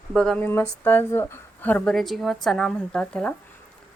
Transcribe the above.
बघा, मी मस्त आज हरभऱ्याची किंवा चणा म्हणतात त्याला.